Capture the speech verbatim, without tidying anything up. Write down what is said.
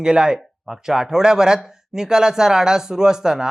गेला आहे. मागच्या आठवड्याभरात निकालाचा राडा सुरू असताना.